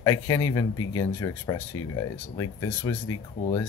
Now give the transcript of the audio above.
I can't even begin to express to you guys, like, this was the coolest